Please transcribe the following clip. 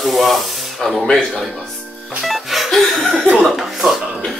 君は明治からいます。そうだった、そうだった。